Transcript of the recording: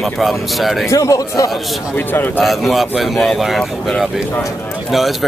My problem Saturday. The more I play, the more I learn, the better I'll be. No, it's very.